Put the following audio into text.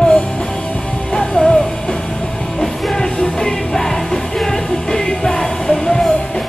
Hello. It's good to be back. It's good to be back. Hello.